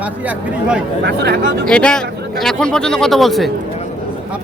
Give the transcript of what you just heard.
এটা এখন পর্যন্ত কত বলছে?